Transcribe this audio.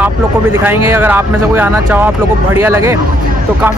आप लोग को भी दिखाएंगे, अगर आप में से कोई आना चाहो, आप लोग को बढ़िया लगे तो काफ़ी।